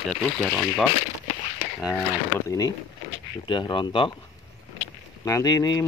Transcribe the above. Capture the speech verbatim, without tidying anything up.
Jatuh, sudah rontok. Nah, seperti ini sudah rontok. Nanti ini.